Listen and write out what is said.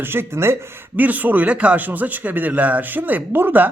Şeklinde bir soruyla karşımıza çıkabilirler. Şimdi burada